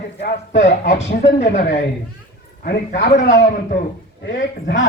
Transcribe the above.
जास्त ऑक्सिजन देणारे आहे. आणि का बरं लावा म्हणतो? एक झाड.